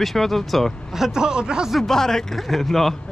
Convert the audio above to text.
Byś miał to co? A to od razu barek. No.